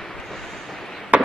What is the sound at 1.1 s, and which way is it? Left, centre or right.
Fireworks, right.